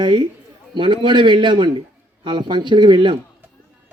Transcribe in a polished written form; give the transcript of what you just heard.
మనం కూడా వెళ్ళామండి, వాళ్ళ ఫంక్షన్కి వెళ్ళాం.